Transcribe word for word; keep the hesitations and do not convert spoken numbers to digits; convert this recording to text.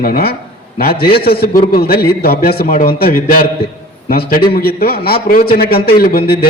ನಾನು ನಾ J S S ಗುರುಕುಲದಲ್ಲಿ ಇದ್ದು ಅಭ್ಯಾಸ ಮಾಡುವಂತ ವಿದ್ಯಾರ್ಥಿ. ನಾನು ಸ್ಟಡಿ ಮುಗೀತು, ನಾ ಪ್ರವಚನಕ್ಕಂತ ಇಲ್ಲಿ ಬಂದಿದ್ದೆ.